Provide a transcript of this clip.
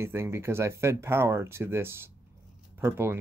Anything because I fed power to this purple and